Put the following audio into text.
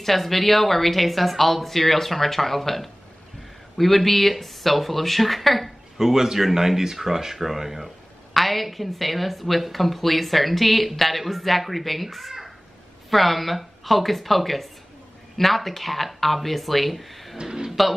Test video where we taste test all the cereals from our childhood. We would be so full of sugar. Who was your 90s crush growing up? I can say this with complete certainty that it was Thackery Binx from Hocus Pocus. Not the cat, obviously, but